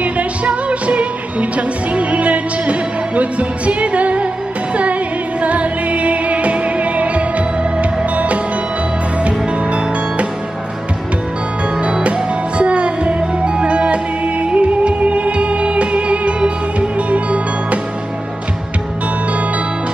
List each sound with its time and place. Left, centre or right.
0.0 s music: right
5.4 s music: right
11.8 s music: right